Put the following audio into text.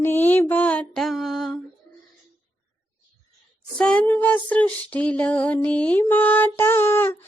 నీ బాట. సర్వ సృష్టిలో నీ మాట.